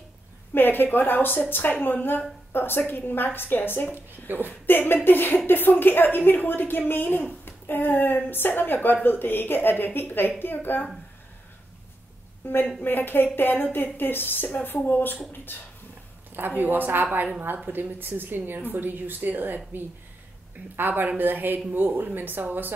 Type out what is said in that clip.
Men jeg kan godt afsætte 3 måneder, og så give den max gas, ikke? Jo. Men det fungerer i mit hoved, det giver mening. Selvom jeg godt ved, det ikke er det helt rigtige at gøre. Men jeg kan ikke det andet, det er simpelthen for uoverskueligt. Der har vi jo også arbejdet meget på det med tidslinjen, og få det justeret, at vi arbejder med at have et mål, men så også.